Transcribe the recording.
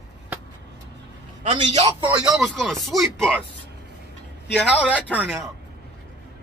I mean, y'all thought y'all was going to sweep us. Yeah, how'd that turn out?